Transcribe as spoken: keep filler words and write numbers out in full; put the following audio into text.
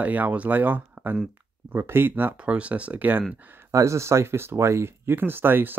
Hours later and repeat that process again. That is the safest way you can stay.